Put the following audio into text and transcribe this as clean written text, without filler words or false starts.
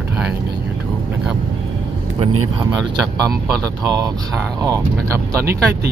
ไทยใน YouTube นะครับ วันนี้พามารู้จักปั๊มปตทขาออกนะครับ ตอนนี้ใกล้ตี